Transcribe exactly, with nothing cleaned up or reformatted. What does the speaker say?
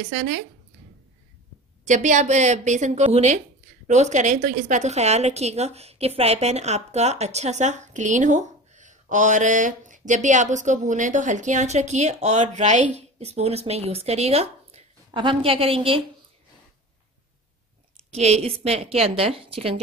बेसन है। जब भी आप बेसन को भूने रोस्ट करें तो इस बात का ख्याल रखिएगा कि फ्राई पैन आपका अच्छा सा क्लीन हो और जब भी आप उसको भूनें तो हल्की आंच रखिए और ड्राई स्पून उसमें यूज़ करिएगा। अब हम क्या करेंगे कि इसमें के अंदर चिकन के।